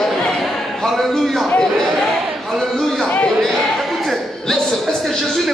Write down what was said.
Alléluia. Alléluia. Écoutez, Listen. Est-ce que Jésus.